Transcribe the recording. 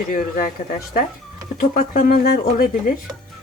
Arkadaşlar. Bu topaklamalar olabilir.